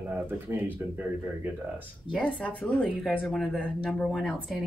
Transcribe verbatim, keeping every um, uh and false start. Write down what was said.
Uh, the community's been very, very good to us. Yes, absolutely. You guys are one of the number one outstanding.